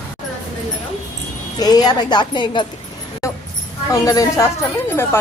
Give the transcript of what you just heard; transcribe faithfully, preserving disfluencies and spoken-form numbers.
ఏ ఆమెకు దాకినా ఏం కాదు. వంగలేని శాస్త్రాలు ఈమె.